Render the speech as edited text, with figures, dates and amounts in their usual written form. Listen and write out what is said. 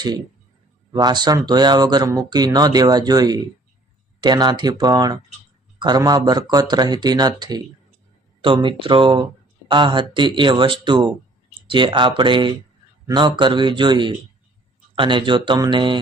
વાસણ ધોયા વગર મૂકી ન દેવા જોઈએ, તેનાથી પણ ઘરમાં બરકત રહેતી નથી. તો મિત્રો, આ હતી એ વસ્તુ જે આપણે ન કરવી જોઈએ. અને જો તમને